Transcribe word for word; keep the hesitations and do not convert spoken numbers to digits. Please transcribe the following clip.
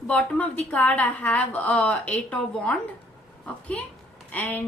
Bottom of the card I have uh, Eight of Wand. Okay, and.